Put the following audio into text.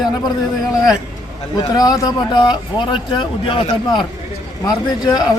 ജനപ്രതിനിധികളെ ഉത്തരവാദിത്തപ്പെട്ട ഫോറസ്റ്റ് ഉദ്യോഗസ്ഥന്മാർ മർദ്ദിച്ച്.